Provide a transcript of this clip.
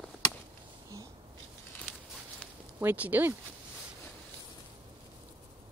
What you doing?